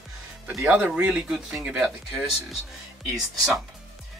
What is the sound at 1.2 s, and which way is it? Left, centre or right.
Speech, centre.